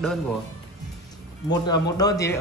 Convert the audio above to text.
Đơn của một đơn thì.